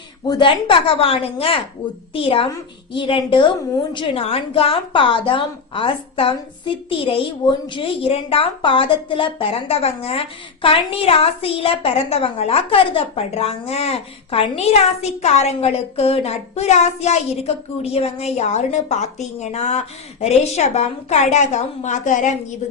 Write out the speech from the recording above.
புதன் பகவானுங்க உத்திரம் 2, 3, 4ஆம் பாதம், அஸ்தம், சித்திரை 1, 2ஆம் பாதத்துல பிறந்தவங்க கன்னி ராசியில பிறந்தவங்களா கருதப்படுறாங்க. கன்னி ராசிக்காரங்களுக்கு நட்பு ராசியா இருக்கக்கூடியவங்க யாருன்னு பாத்தீங்கன்னா ரிஷபம், கடகம், மகரம்.